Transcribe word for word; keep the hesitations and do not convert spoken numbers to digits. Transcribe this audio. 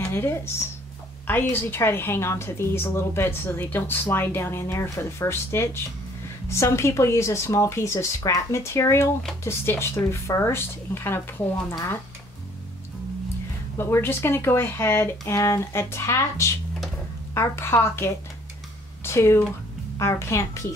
And it is. I usually try to hang on to these a little bit so they don't slide down in there for the first stitch. Some people use a small piece of scrap material to stitch through first and kind of pull on that. But we're just gonna go ahead and attach our pocket to our pant piece.